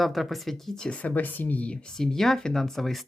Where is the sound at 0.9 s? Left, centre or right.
Left.